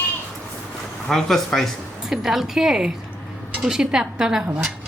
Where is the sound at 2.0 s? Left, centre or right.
Centre.